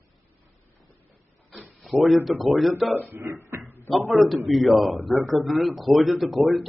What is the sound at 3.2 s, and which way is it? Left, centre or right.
Speech, right.